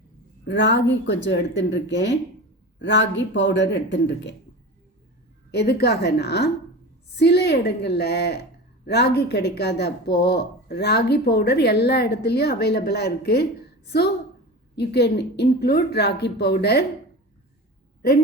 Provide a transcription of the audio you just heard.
ராகி கொஞ்சம் எடுத்துட்டுருக்கேன். ராகி பவுடர் எடுத்துட்டுருக்கேன். எதுக்காகனா சில இடங்களில் ராகி கிடைக்காதப்போ ராகி பவுடர் எல்லா இடத்துலையும் அவைலபிளாக இருக்குது. So you can include ragi powder.